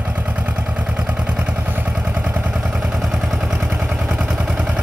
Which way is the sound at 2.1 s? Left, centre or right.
Right.